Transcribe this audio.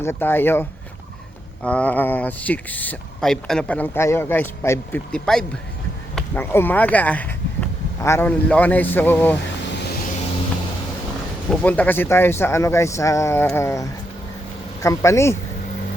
Tayo. 6, 5, ano pa lang tayo guys, 5:55 ng umaga. Araw ng Lunes. So pupunta kasi tayo sa ano guys, sa company.